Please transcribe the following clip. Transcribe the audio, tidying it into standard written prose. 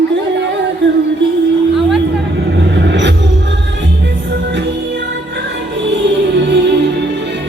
Gauri.